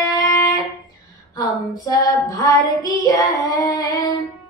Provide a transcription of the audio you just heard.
हम सब भारतीय हैं.